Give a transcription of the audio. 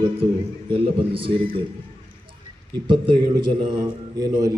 ಇವತ್ತು ಎಲ್ಲ ಬಂದು ಸೇರಿದ್ದೇವೆ. 27 ಜನ ಏನೋ ಅಲ್ಲಿ.